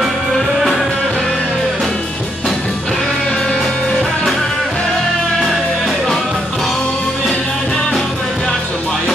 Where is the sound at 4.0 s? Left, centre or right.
Centre.